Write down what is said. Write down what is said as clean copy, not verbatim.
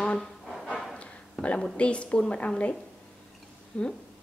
Ngon. Gọi là một teaspoon mật ong đấy. Ừ.